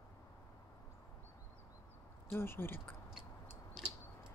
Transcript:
Да, Жорик?